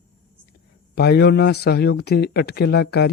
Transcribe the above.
ભાઈઓના સહયોગથી અટકેલા કાર્ય.